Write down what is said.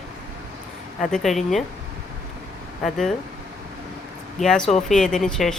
അത് കഴിഞ്ഞ് അത് ഗ്യാസ് ഓഫ് ചെയ്തതിന് ശേഷം.